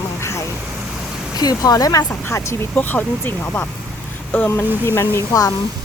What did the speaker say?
เมืองไทย คือพอได้มาสัมผัสชีวิตพวกเขาจริงๆแล้วแบบ เออมันทีมันมีความ